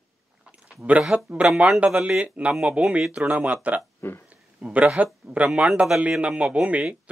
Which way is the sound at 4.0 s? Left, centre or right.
Left.